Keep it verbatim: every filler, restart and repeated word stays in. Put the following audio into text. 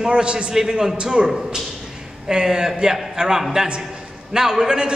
Tomorrow she's leaving on tour. Uh, yeah, around dancing. Now we're gonna do.